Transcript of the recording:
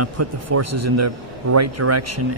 Put the forces in the right direction.